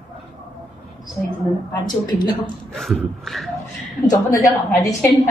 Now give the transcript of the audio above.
所以只能搬救兵了。你总不能叫老婆去欠。